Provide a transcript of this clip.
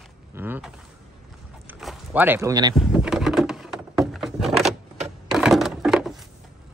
Ừ. Quá đẹp luôn nha anh em.